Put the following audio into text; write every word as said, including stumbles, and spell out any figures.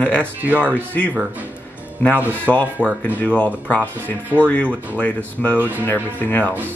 S D R receiver. Now the software can do all the processing for you with the latest modes and everything else.